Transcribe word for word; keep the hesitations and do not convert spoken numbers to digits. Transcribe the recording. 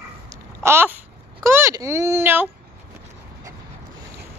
Off. Good. No.